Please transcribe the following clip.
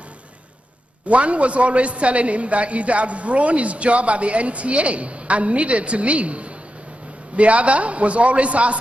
One was always telling him that he'd outgrown his job at the NTA and needed to leave. The other was always asking.